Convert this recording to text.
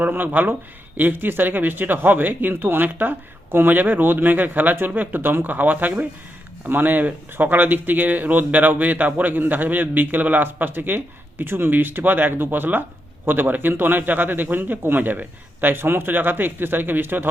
তুলনামূলক ভালো। 31 তারিখে বৃষ্টিটা হবে, কিন্তু অনেকটা কমে যাবে, রোদ মেঘের খেলা চলবে, একটু দমকা হাওয়া থাকবে, মানে সকালের দিক থেকে রোদ বেরোবে, তারপরে কিন্তু দেখা যাবে যে বিকেলবেলা আশপাশ থেকে কিছু বৃষ্টিপাত এক দু পশলা হতে পারে, কিন্তু অনেক জায়গাতে দেখবেন যে কমে যাবে। তাই সমস্ত জায়গাতে 31 তারিখে বৃষ্টিপাত।